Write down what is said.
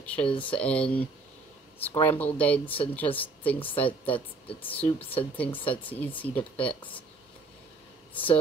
And scrambled eggs and just things that's soups and things that's easy to fix. So.